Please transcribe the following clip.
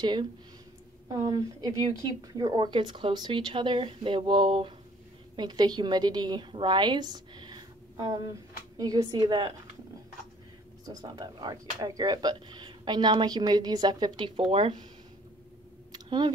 Too. If you keep your orchids close to each other, they will make the humidity rise. You can see that this one's not that accurate, but right now my humidity is at 54. I don't know if